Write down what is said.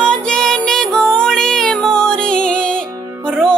जेने गोली मोरी।